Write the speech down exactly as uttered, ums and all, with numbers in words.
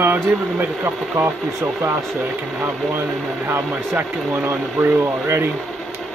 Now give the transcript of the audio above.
I was able to make a cup of coffee so fast that I can have one and then have my second one on the brew already.